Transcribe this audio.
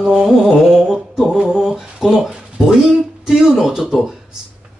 のと、この母音っていうのをちょっと。